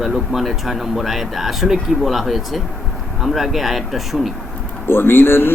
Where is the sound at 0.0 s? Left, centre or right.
Centre.